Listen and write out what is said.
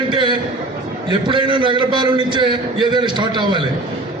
అంటే ఎప్పుడైనా నగరపాలెం నుంచే ఏదైనా స్టార్ట్ అవ్వాలి.